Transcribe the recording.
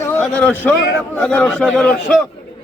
1100, 1100, 1100।